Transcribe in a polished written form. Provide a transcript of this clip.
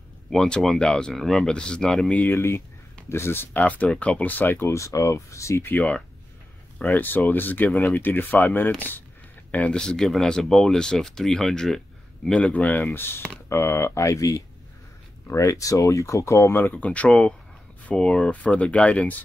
1 to 1,000. Remember, this is not immediately. This is after a couple of cycles of CPR, right? So this is given every 3 to 5 minutes, and this is given as a bolus of 300 milligrams IV, right? So you could call medical control for further guidance.